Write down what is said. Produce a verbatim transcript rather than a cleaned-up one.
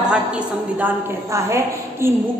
भारतीय संविधान कहता है कि।